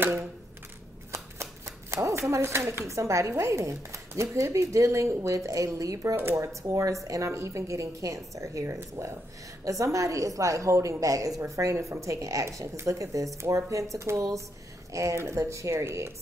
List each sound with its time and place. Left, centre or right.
1.1 s shuffling cards: right
2.9 s speech: right
6.1 s speech: right